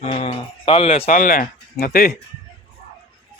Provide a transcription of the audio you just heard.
చాలులే చాలులే, ఇంక తీ.